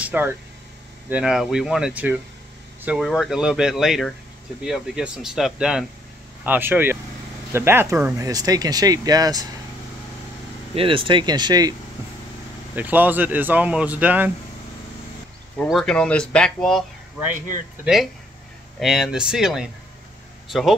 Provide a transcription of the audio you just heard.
Start than we wanted to, so we worked a little bit later to be able to get some stuff done. I'll show you. The bathroom is taking shape, guys. It is taking shape. The closet is almost done. We're working on this back wall right here today and the ceiling. So